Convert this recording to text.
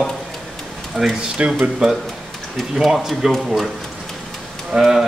I think it's stupid, but if you want to, go for it.